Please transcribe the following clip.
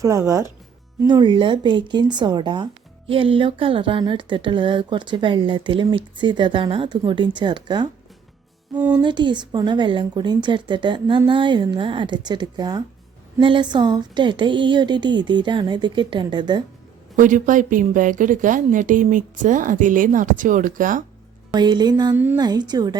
Flower, നുള്ള് baking soda, yellow കളറാണ് എടുത്തിട്ടുള്ളത്. അത് കുറച്ച് വെള്ളത്തിൽ മിക്സ് ചെയ്തതാണ്, അതും കൂടിയും ചേർക്കുക. 3 ടീസ്പൂണ് വെള്ളം കൂടിയും ചേർത്തിട്ട് നന്നായി ഒന്ന് അരച്ചെടുക്കുക. നല്ല സോഫ്റ്റായിട്ട് ഈ ഒരു രീതിയിലാണ് ഇത് കിട്ടേണ്ടത്. ഒരു പൈപ്പിംഗ് ബാഗ് എടുക്കുക. എന്നിട്ട് ഈ മിക്സ് അതിൽ നിറച്ച് കൊടുക്കുക. ഓയിൽ നന്നായി ചൂടായി.